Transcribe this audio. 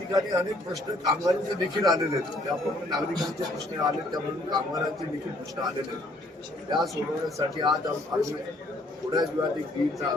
ठिकाणी अनेक प्रश्न कामगारांचे देखील आलेले आहेत. त्याप्रमाणे नागरिकांचे प्रश्न आले, त्याप्रमाणे कामगारांचे देखील प्रश्न आलेले आहेत. त्या सोडवण्यासाठी आज आम्ही थोड्याच वेळात एक दीड.